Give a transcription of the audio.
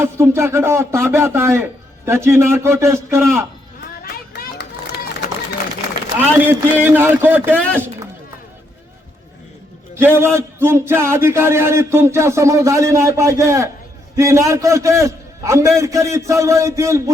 तुमच्याकडं ताब्यात आहे, त्याची नार्को टेस्ट करा आणि ती नार्को टेस्ट केवळ तुमच्या अधिकारी आणि तुमच्या समोर झाली नाही पाहिजे. ती नार्को टेस्ट आंबेडकरी चळवळीतील.